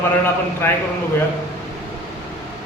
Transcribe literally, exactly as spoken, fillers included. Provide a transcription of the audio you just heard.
बटाटा आपण ट्राय करून बघूया.